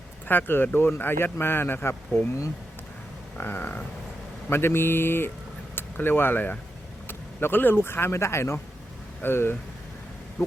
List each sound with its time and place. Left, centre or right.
0.3 s speech: left
3.3 s speech: left